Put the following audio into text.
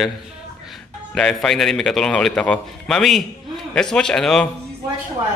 Dahil finally may katulong na ulit ako. Mami, let's watch ano? Watch what?